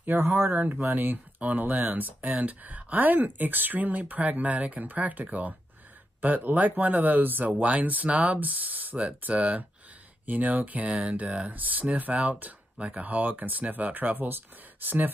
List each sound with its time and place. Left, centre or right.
0.0 s speech: right